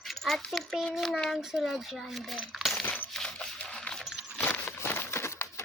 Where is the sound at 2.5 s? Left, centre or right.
Centre.